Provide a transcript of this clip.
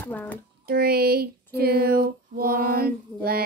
Round. 3, 2, 1,